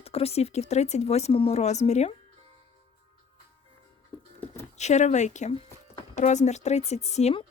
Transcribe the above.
Кросівки в 38 розмірі. Черевики. Розмір 37.